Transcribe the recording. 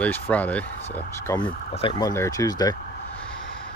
Today's Friday, so she called me, I think Monday or Tuesday.